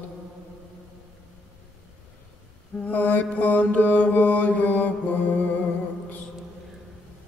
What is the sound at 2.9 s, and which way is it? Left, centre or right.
Mantra, left.